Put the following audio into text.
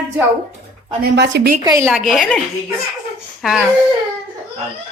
જાઉં અને પાછી બીકઈ લાગે હે ને. હા.